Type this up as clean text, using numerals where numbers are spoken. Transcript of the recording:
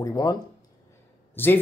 41. Xavier.